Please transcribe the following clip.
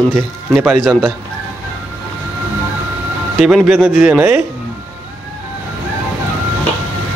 हुन्थे नेपाली जनता, त्यही पनि बेच्न दिँदैन है।